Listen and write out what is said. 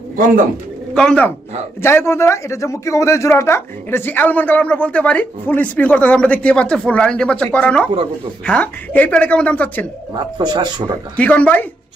কম দাম। কম দাম। হ্যাঁ। যাই হোক বন্ধুরা, এটা যে মুখ্য কবুতরের জোড়াটা, এটা হচ্ছে অ্যালমন্ড কালার আমরা বলতে পারি। ফুল স্প্রিং করতেছে, আমরা দেখতে পাচ্ছি, ফুল রানিং ডিম বাচ্চা করানো। পুরা করতেছে। হ্যাঁ, এই পেয়ারটা কেমন দাম চাচ্ছেন? মাত্র 700 টাকা। কি কোন ভাই?